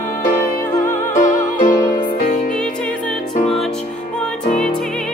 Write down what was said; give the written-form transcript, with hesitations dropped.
House. It isn't much, but it